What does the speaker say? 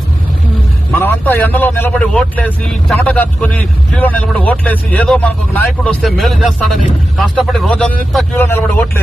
మనమంతా ఎండలో నిలబడి ఓట్లేసి, చెమట కార్చుకుని క్యూలో నిలబడి ఓట్లేసి, ఏదో మనకు ఒక నాయకుడు వస్తే మేలు చేస్తాడని కష్టపడి రోజంతా క్యూలో నిలబడి ఓట్లేసి.